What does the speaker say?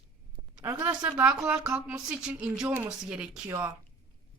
Arkadaşlar, daha kolay kalkması için ince olması gerekiyor.